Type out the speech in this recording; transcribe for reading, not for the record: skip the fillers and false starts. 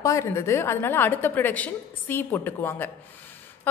இருந்தது, அதனால அடுத்த ப்ரொடக்ஷன் சி போட்டுக்குவாங்க.